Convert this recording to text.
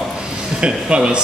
Quite well.